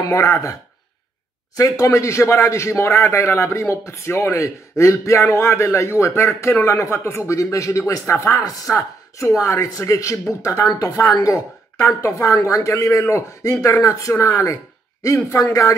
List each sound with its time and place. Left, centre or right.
0.0 s speech: left
1.6 s speech: left
8.7 s a woman's voice: left
9.4 s speech: left